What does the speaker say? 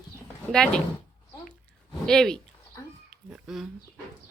ગાડી એવી.